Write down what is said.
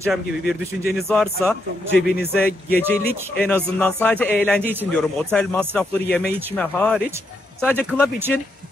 Gibi bir düşünceniz varsa cebinize gecelik en azından, sadece eğlence için diyorum, otel masrafları, yeme içme hariç, sadece club için.